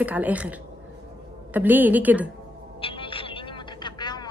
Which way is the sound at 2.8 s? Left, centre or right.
Centre.